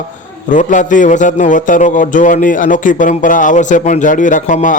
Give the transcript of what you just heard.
રોટલાથી વરસાદનો વર્તારો જોવાની અનોખી પરંપરા આ વર્ષે પણ જાળવી રાખવામાં.